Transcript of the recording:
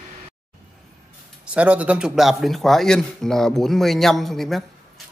Size đo từ tâm trục đạp đến khóa yên là 45 cm.